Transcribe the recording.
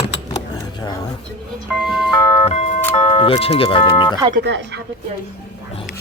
자, 이걸 챙겨가야 됩니다. 카드가 삽입되어 있습니다.